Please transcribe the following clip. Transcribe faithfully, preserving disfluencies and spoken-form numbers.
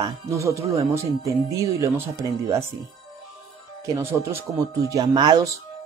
Nosotros lo hemos entendido y lo hemos aprendido así. Que nosotros como tus llamados.